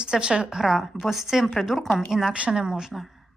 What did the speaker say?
Це вже гра, бо з цим придурком інакше не можна.